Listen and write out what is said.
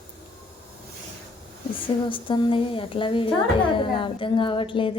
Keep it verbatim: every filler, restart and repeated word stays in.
విసుగు వస్తుంది, ఎట్లా వీడియో తీయాలో అర్థం కావట్లేదు.